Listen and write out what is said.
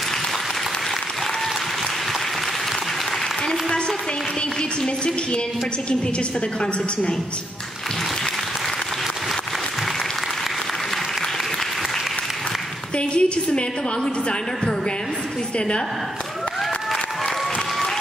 And a special thank you to Mr. Keenan for taking pictures for the concert tonight. Thank you to Samantha Wong, who designed our programs. Please stand up.